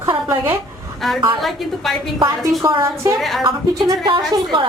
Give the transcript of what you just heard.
খারাপ লাগে। আর গলায় কিন্তু পাইপিং পাইপিং করা আছে, আবার পিছনে টার্সেল করা।